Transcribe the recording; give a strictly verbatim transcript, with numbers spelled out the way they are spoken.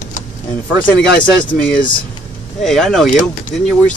And the first thing the guy says to me is, "Hey, I know you. Didn't you used